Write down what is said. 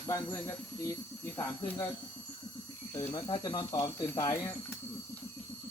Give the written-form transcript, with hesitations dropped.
บ้านเพื่อนก็ตี 3:30ก็ ตื่นมาถ้าจะนอนต่อตื่นสายเงี้ย